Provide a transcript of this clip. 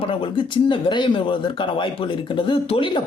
பண்றவங்களுக்கு சின்ன விரயம் வருவதற்கான வாய்ப்புகள் இருக்கின்றது. தொழிலை